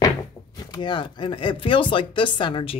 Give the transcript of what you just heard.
Yeah, and it feels like this energy.